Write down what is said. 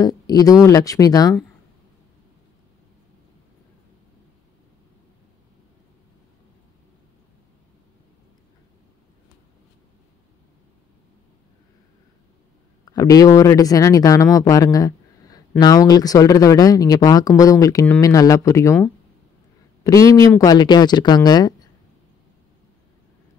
இதுவும் லக்ஷ்மி தான். அப்படியே ஒவ்வொரு டிசைனாக நிதானமாக பாருங்கள். நான் உங்களுக்கு சொல்கிறத விட நீங்கள் பார்க்கும்போது உங்களுக்கு இன்னுமே நல்லா புரியும். ப்ரீமியம் குவாலிட்டியாக வச்சுருக்காங்க.